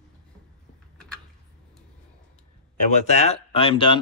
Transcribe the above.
And with that, I'm done